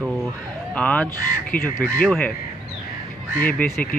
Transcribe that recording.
तो आज की जो वीडियो है ये बेसिकली।